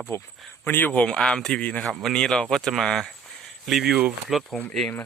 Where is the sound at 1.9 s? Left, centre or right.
Centre.